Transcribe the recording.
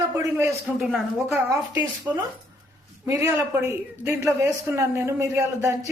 పొడిని వేసుకుంటున్నాను. ఒక half tea spoon మిరియాల పొడి దీంట్లో వేసుకున్నాను నేను. మిరియాలు దంచి.